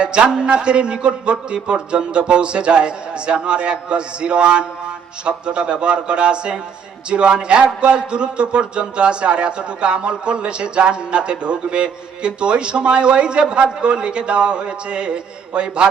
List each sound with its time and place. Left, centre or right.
0.0 s a man's voice: right